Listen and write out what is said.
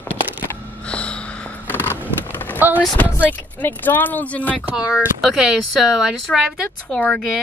Oh, it smells like McDonald's in my car. Okay, so I just arrived at Target.